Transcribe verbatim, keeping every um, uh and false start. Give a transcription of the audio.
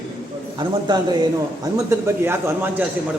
ಹನುಮಂತ ಅಂದರೆ ಏನು, ಹನುಮಂತನ ಬಗ್ಗೆ ಯಾಕೆ ಹನುಮಾನ್ ಚಾಲೀಸೆ ಮಾಡಬೇಕು?